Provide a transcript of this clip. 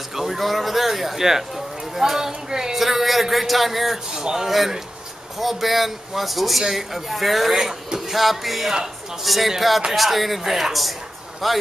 Are we going over there yet? Yeah. Going over there. Hungry. So anyway, we had a great time here, and whole band wants to say a very happy St. Patrick's Day in advance. Bye.